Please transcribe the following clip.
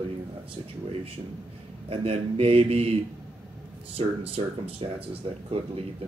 In that situation. And then maybe certain circumstances that could lead them.